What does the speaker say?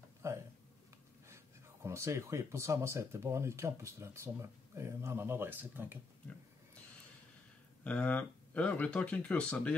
Nej. Det kommer att ske på samma sätt. Det är bara ni campusstudenter som är en annan adress helt enkelt. Ja. Övrigt då kring kursen, det.